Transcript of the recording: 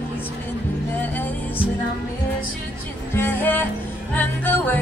It's been a mess, and I miss your ginger hair and the way.